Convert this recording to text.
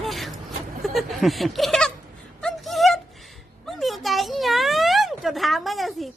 เกลียด มันเกลียด มึงดีใจอีหยัง จนถามมาจังสิ